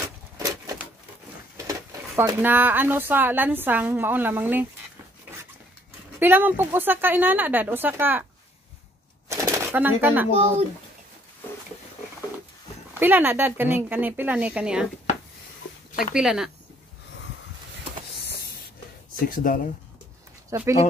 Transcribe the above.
Pag na ano sa lansang, maon lamang ni. Pila man pug usa ka inana, Dad? Usa ka kanang kana. Pila na, Dad, kani pila ni kani ah. Tagpila na? $6. Sa Pilipinas.